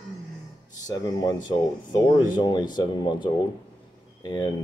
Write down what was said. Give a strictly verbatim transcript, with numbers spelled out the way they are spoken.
Seven months old. Thor is only seven months old, and.